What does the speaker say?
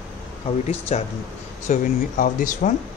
How it is charging. So when we off this one,